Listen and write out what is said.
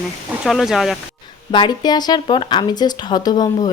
তো চলো যাওয়া যাক। বাড়িতে আসার পর আমি জাস্ট হতভম্ব।